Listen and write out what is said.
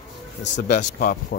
It's the best popcorn.